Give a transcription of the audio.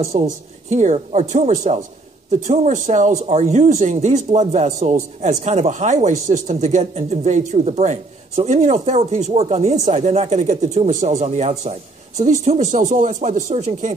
Vessels here are tumor cells. The tumor cells are using these blood vessels as kind of a highway system to get and invade through the brain. So immunotherapies work on the inside. They're not going to get the tumor cells on the outside. So these tumor cells, oh, that's why the surgeon can't